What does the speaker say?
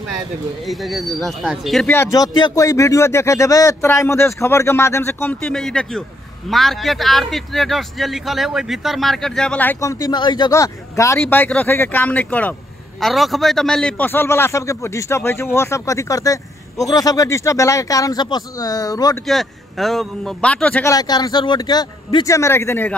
रास्ता छै। कृपया जते कोई वीडियो देखे देबै तराई मधेश खबर के माध्यम से कमती में ई देखियो मार्केट आरती ट्रेडर्स जे लिखल है ओहि भीतर मार्केट जाय वाला है, कमती में एहि जगह गाड़ी बाइक रखे के काम नहीं करब। आ रखबै तऽ मानि ली फसल वाला सबके डिस्टर्ब होइ छै, ओहो सब कथी करतै, ओकरो सबके डिस्टर्ब भेलाके कारण से रोड के बाटो छेकलाके कारण से रोड के बीचे में राखि देने है।